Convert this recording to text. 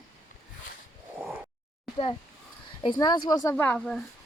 Ej, znalazła zabawę.